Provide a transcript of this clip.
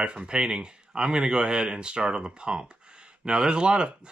From painting, I'm going to go ahead and start on the pump. Now there's a lot of